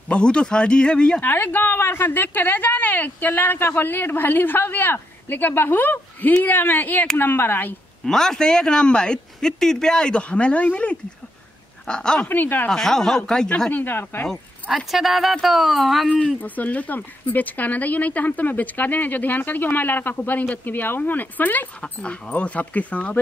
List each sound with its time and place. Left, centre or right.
0.1 s speech: left
1.2 s speech: left
3.7 s speech: left
7.2 s speech: left
8.0 s speech: centre; by 11.0 s left
11.9 s speech: left
12.3 s speech: left
12.6 s speech: centre
13.8 s speech: left
14.9 s a woman's voice: centre
16.3 s speech: left
22.4 s speech: left